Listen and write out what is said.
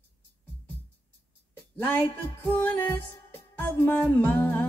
Light the corners of my mind.